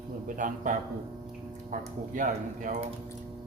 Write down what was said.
เมื่อไปทางป่าปลูก ผักปลูกหญ้าอยู่แถว